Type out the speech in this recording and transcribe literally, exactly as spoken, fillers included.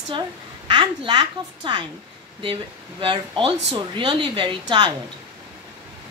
And lack of time, they were also really very tired.